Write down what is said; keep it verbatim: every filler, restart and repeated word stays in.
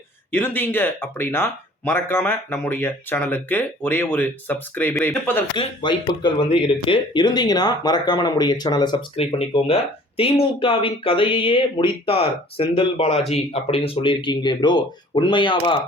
இருந்தீங்க அப்படின்னா மறக்காம நம்முடைய சேனலுக்கு ஒரே ஒரு சப்ஸ்கிரைப் இருப்பதற்கு வாய்ப்புகள் வந்து இருக்கு. இருந்தீங்கன்னா மறக்காம நம்முடைய சேனலை சப்ஸ்கிரைப் பண்ணிக்கோங்க. திமுகவின் கதையையே முடித்தார் செந்தில் பாலாஜி அப்படின்னு சொல்லியிருக்கீங்களே ப்ரோ, உண்மையாவா?